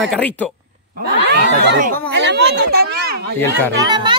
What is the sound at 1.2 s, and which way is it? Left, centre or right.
Speech, right.